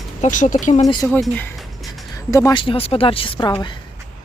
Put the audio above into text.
Так що такі в мене сьогодні домашні господарчі справи.